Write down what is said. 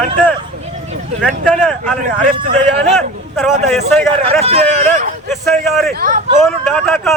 అంటే వెంటనే వాళ్ళని అరెస్ట్ చేయాలి. తర్వాత ఎస్ఐ గారిని అరెస్ట్ చేయాలి. ఎస్ఐ గారి ఫోన్ డాటా.